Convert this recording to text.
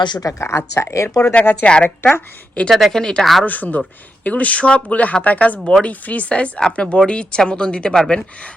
900 টাকা। আচ্ছা, এরপরে দেখাচ্ছি আরেকটা, এটা দেখেন, এটা আরও সুন্দর। এগুলি সবগুলো হাতায় কাজ, body free size, আপনি বডি ইচ্ছা মতন দিতে পারবেন।